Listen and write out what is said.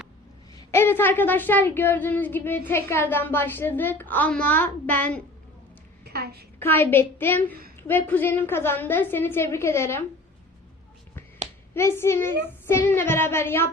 Evet arkadaşlar, gördüğünüz gibi tekrardan başladık ama ben kaybettim ve kuzenim kazandı. Seni tebrik ederim. Ve seninle beraber yap.